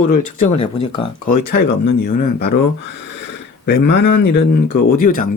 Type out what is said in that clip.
측정을 해보니까 거의 차이가 없는 이유는 바로 웬만한 이런 그 오디오